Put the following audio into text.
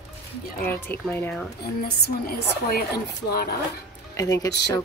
Yeah. I gotta take mine out. And this one is Hoya inflata. I think it's so